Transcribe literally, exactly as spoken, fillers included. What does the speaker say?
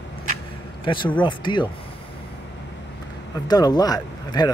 That's a rough deal. I've done a lot. I've had a